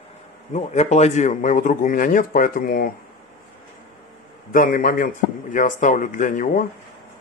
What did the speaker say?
Ну, Apple ID моего друга у меня нет, поэтому данный момент я оставлю для него.